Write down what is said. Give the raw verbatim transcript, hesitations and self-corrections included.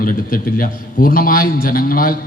എടുത്തിട്ടില്ല. പൂർണ്ണമായും ജനങ്ങളാൽ.